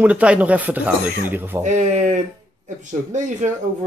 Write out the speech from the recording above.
De tijd nog even te gaan dus in ieder geval. En episode 9 over.